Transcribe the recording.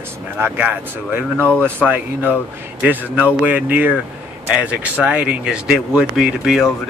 Man, I got to. Even though it's like, you know, this is nowhere near as exciting as it would be to be over